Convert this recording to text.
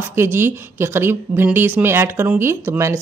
kg के करीब भिंडी इसमें ऐड करूँगी। तो मैंने